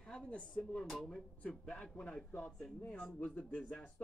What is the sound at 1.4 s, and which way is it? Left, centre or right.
Speech, left.